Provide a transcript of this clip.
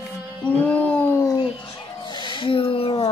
Ooh.